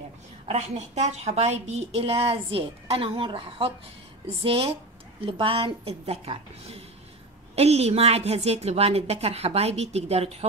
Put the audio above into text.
راح نحتاج حبايبي إلى زيت. أنا هون راح أحط زيت لبان الذكر. اللي ما عندها زيت لبان الذكر حبايبي تقدر تحط.